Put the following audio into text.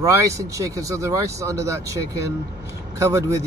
Rice and chicken. So the rice is under that chicken, covered with